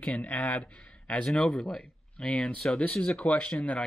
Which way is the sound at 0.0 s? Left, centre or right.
Left.